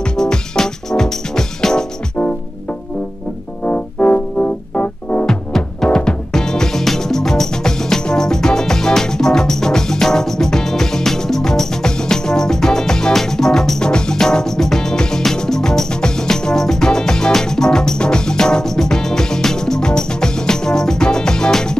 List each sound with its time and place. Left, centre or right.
0.2 s music: centre
3.6 s music: centre